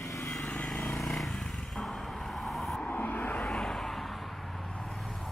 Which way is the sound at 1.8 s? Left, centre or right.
Centre.